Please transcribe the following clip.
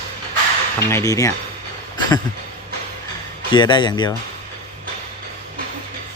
ทำไงดีเนี่ย เคลียร์ได้อย่างเดียว